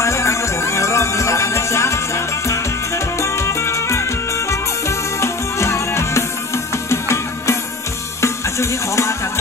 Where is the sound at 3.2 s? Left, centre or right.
Left.